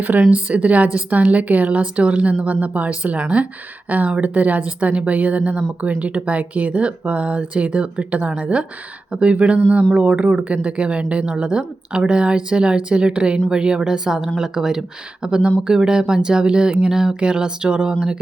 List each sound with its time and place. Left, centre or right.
0.0 s speech: right; by 17.9 s centre